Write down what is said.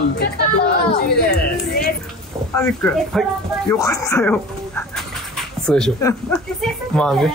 アジ君、はい、よかったよ。そうでしょ。まあね。